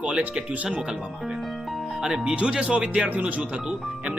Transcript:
College કે tuition મોકલવામાં આવ્યા અને બીજું જે 100 વિદ્યાર્થીઓનું જૂથ હતું એમને.